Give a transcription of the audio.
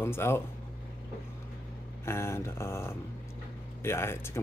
Out, and yeah, I took them.